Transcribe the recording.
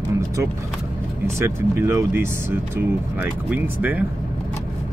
On the top, inserted below these two like wings there.